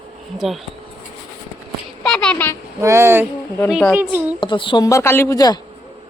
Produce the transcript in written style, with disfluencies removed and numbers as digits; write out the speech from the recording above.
যা। এই, don't touch. তো সোমবার কালী পূজা।